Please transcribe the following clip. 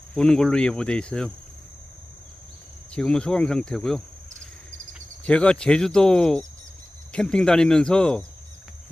오는 걸로 예보돼 있어요. 지금은 소강 상태고요. 제가 제주도 캠핑 다니면서.